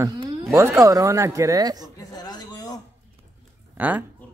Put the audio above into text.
¿Vos, cabrona, querés? ¿Por qué será, digo yo? ¿Ah?